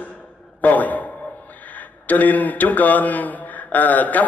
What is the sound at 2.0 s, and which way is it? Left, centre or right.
Speech, left.